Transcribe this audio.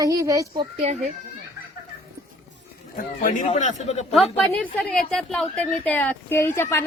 ही veg पोपटी आहे. पनीर पण असेल बघा. हो, पनीर सर याच्यात लावते मी त्या केळीच्या पानात.